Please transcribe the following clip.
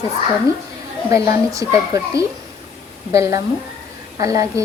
చేసుకొని బెల్లాన్ని చితగ్గొట్టి బెల్లము అలాగే.